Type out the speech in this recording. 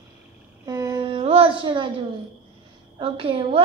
What should I do? Okay, what?